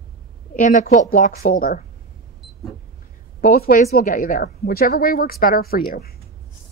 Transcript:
in the quilt block folder. Both ways will get you there, whichever way works better for you.